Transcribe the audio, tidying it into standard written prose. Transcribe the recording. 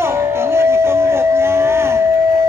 Cái này thì không được nha.